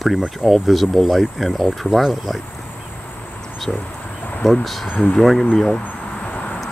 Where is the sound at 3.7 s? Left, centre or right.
Centre.